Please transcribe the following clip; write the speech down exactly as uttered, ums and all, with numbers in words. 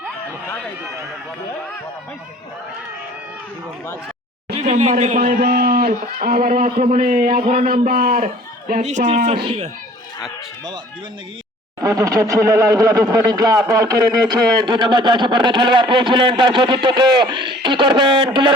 নম্বরের পায়ে বল, আবারও আক্রমণে এগারো নাম্বার। আচ্ছা। প্রতিষ্ঠা ছিল লাল গোলাপি স্পোর্টিং ক্লাব, বল কেড়ে নিয়েছেন দুই নম্বর জার্সি পর্দা খেলোয়াড় পেয়েছিলেন তার সতীর্থকে, কি করবেন?